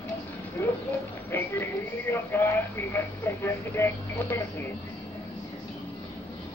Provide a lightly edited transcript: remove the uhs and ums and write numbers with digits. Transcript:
Grupo entre Rio Parque y Presidente.